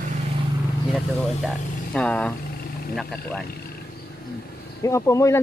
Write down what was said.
Ginaturuan sa nakakuan. Yung apo mo, ilan?